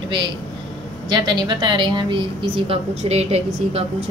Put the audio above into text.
वे ज्यादा नहीं बता रहे हैं भी, किसी का कुछ रेट है, किसी का कुछ।